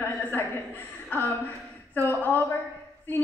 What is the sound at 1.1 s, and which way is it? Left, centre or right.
Speech, left.